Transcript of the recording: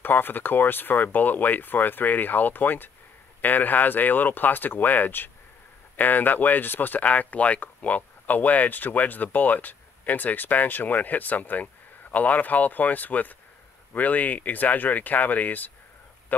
Par for the course for a bullet weight for a 380 Hollowpoint. And it has a little plastic wedge. And that wedge is supposed to act like, well, a wedge to wedge the bullet into expansion when it hits something. A lot of hollow points with really exaggerated cavities,